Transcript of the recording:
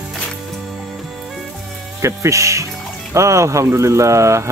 Catfish. Alhamdulillah.